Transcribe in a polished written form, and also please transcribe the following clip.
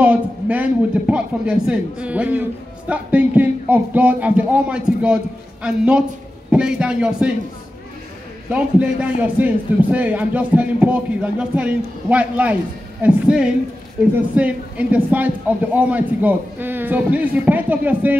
God, men will depart from their sins. When you start thinking of God as the Almighty God and not play down your sins. Don't play down your sins to say, I'm just telling porkies, I'm just telling white lies. A sin is a sin in the sight of the Almighty God. So please repent of your sins.